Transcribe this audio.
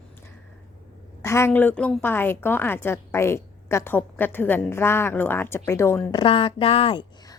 แทงลึกลงไปก็อาจจะไปกระทบกระเทือนรากหรืออาจจะไปโดนรากได้